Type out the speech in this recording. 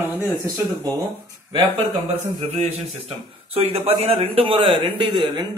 வந்து சிஸ்டத்துக்கு போவோம். Vapour compression refrigeration system. So இதை பாத்தீங்கன்னா ரெண்டு முறை ரெண்டு இது ரெண்டு.